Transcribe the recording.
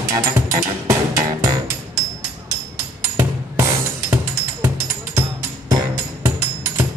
(no speech)